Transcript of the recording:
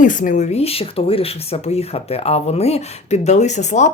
Сміливіші, хто вирішився поїхати, а вони піддалися слабкості.